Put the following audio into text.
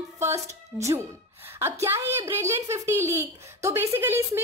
1 जून। अब क्या है ये ब्रिलियंट 50 लीग? तो बेसिकली इसमें